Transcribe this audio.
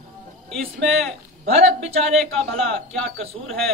इसमें भरत बेचारे का भला क्या कसूर है।